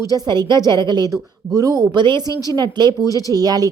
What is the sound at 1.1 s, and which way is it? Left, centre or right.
A woman's voice, right.